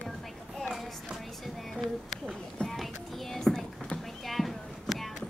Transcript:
It was like a funny story, so then that idea is like my dad wrote it down.